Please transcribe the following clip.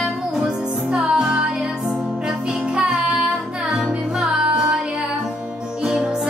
Histórias pra ficar na memória e nos